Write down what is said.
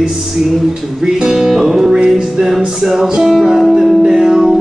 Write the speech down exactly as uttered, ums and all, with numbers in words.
Seem to rearrange themselves, write them down.